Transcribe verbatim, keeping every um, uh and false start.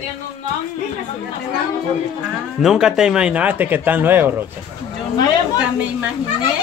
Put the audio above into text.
Nunca te imaginaste que tan luego, Roxa. Yo nunca me imaginé.